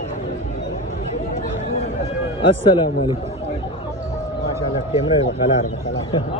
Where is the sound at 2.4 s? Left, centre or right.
Centre.